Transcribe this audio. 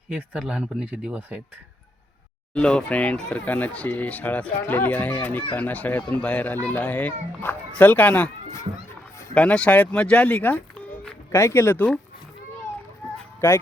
हेच तर लहानपणीचे दिवस आहेत. हॅलो फ्रेंड्स, तर कानाची शाळा सुटलेली आहे आणि काना शाळेतून बाहेर आलेला आहे. चल काना, काना, शाळेत मजा आली का? काय केलं तू? काय?